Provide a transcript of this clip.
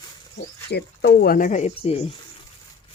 6-7 ตัวนะคะ FC.